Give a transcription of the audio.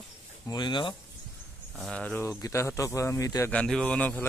মৰিগাঁও। আৰু গীতা সত্ৰৰ পৰা আমি এতিয়া গান্ধী ভৱনৰ ফালে।